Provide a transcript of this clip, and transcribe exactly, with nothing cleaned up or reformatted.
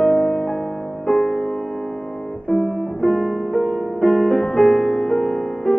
(no speech)